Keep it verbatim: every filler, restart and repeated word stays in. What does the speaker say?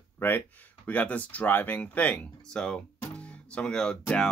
Right? We got this driving thing. So, so I'm gonna go down.